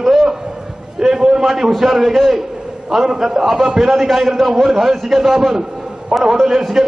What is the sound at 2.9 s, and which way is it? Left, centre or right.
A man's voice, centre.